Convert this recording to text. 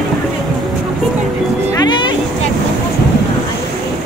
আরে।